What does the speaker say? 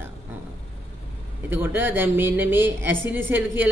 එතකොට දැන් මෙන්න මේ ඇසිනි සෙල් කියලා.